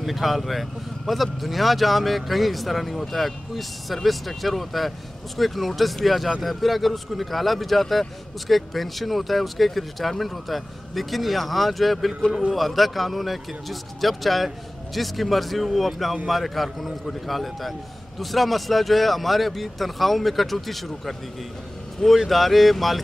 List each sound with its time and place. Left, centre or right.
0.0 s a man's voice: centre